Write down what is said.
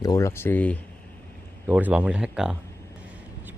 여울 낚시 여울에서 마무리를 할까.